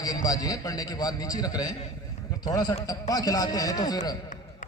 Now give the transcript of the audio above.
गेंदबाजी है, पड़ने के बाद नीचे रख रहे हैं, अगर थोड़ा सा टप्पा खिलाते हैं तो फिर।